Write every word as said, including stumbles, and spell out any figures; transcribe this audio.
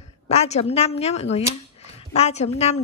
ba chấm năm nhé mọi người nhé. ba chấm năm.